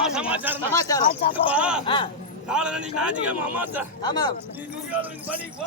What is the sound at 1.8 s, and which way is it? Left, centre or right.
Speech, centre.